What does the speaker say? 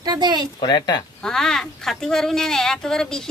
দে। করে একটা? হ্যাঁ, খাতে পারবি না, একেবারে বেশি।